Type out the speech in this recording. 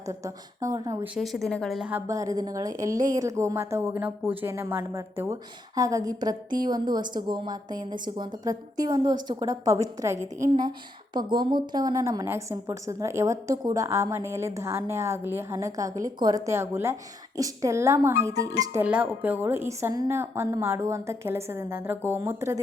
ಇರ್ತವೆ. ನಾವು ವಿಶೇಷ ದಿನಗಳಲ್ಲಿ, ಹಬ್ಬ ಹರಿದಿನಗಳಲ್ಲಿ ಎಲ್ಲೇ ಇರಲಿ ಗೋಮಾತೆ ಹೋಗಿ ನಾವು ಪೂಜೆಯನ್ನು ಮಾಡಿ ಬರ್ತೇವೆ. ಹಾಗಾಗಿ ಪ್ರತಿಯೊಂದು ವಸ್ತು ಗೋಮಾತೆಯಿಂದ ಸಿಗುವಂಥ ಪ್ರತಿಯೊಂದು ವಸ್ತು ಕೂಡ ಪವಿತ್ರ ಆಗೈತಿ. ಇನ್ನು ಗೋಮೂತ್ರವನ್ನು ನಮ್ಮ ಮನ್ಯಾಗ ಸಿಂಪಡಿಸಿದ್ರೆ ಯಾವತ್ತೂ ಕೂಡ ಆ ಮನೆಯಲ್ಲಿ ಧಾನ್ಯ ಆಗಲಿ ಹಣಕ್ಕಾಗಲಿ ಕೊರತೆ ಆಗೋಲ್ಲ. ಇಷ್ಟೆಲ್ಲ ಮಾಹಿತಿ, ಇಷ್ಟೆಲ್ಲ ಉಪಯೋಗಗಳು ಈ ಸಣ್ಣ ಒಂದು ಮಾಡುವಂಥ ಕೆಲಸದಿಂದ, ಅಂದ್ರೆ ಗೋಮೂತ್ರದಿಂದ.